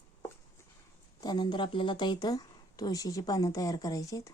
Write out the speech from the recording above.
त्यानंतर आपल्याला आता इथं तुळशीची पानं तयार करायची आहेत.